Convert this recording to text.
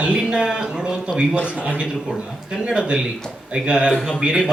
ಅಲ್ಲಿನ ನೋಡುವಂಥ ವ್ಯೂವರ್ಸ್ ಆಗಿದ್ರು ಕೂಡ ಕನ್ನಡದಲ್ಲಿ ಈಗ ನಾವು ಬೇರೆ.